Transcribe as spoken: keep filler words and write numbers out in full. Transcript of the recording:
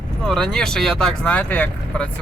Ну, раніше я так, знаєте, як працював.